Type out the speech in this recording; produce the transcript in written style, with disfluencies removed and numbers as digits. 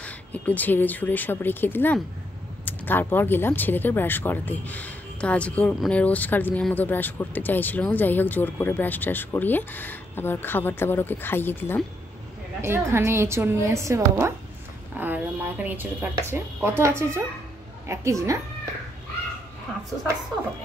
একটু ঝেড়ে ঝুড়ে সব রেখে দিলাম। তারপর গেলাম ছেলেকে ব্রাশ করাতে। তো আজকেও মানে রোজকার দিনের মতো ব্রাশ করতে চাইছিল না, যাই হোক জোর করে ব্রাশ ট্রাশ করিয়ে আবার খাবার দাবার ওকে খাইয়ে দিলাম। এইখানে এঁচড় নিয়ে এসছে বাবা, আর মা এখানে এঁচড় কাটছে। কত আছে এঁচড়? 1 কেজি না? 500-700 হবে।